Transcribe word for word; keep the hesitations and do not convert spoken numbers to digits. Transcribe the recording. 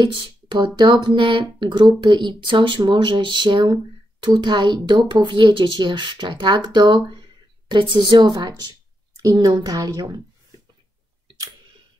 Podobne grupy i coś może się tutaj dopowiedzieć jeszcze, tak? Doprecyzować inną talią.